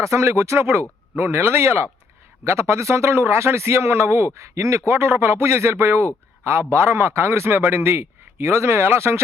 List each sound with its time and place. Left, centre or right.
0.0 s a man's voice: right
4.4 s speech: right
4.9 s a man's voice: right